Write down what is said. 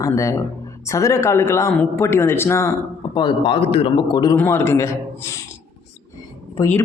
அந்த சதுர காலுக்கெல்லாம் முப்பட்டி வந்துடுச்சுன்னா அப்போ அது பார்க்கறதுக்கு ரொம்ப கொடூரமாக இருக்குங்க. இப்போ.